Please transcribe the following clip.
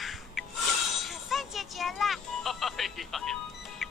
可算解决了。哎呀呀！